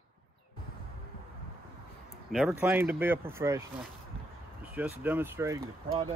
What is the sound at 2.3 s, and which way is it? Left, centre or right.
Speech, centre.